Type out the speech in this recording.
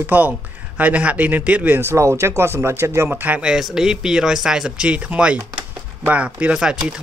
ផងហើយនឹង hard disk នឹងទៀតវា slow អញ្ចឹងគាត់សម្រេចចិត្តយកមកថែម SSD 240G ថ្មីបាទ 240G។